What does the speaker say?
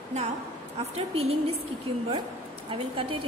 Now after peeling this cucumber, I will cut it.